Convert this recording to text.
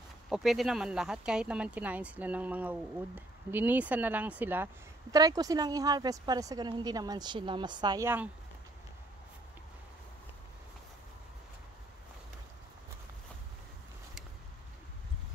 O pwede naman lahat, kahit naman kinain sila ng mga uod. Linisan na lang sila. Try ko silang i-harvest para sa ganun hindi naman sila masayang.